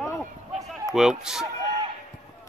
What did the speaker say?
Wilkes.